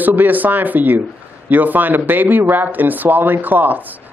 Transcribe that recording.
This will be a sign for you. You will find a baby wrapped in swaddling cloths,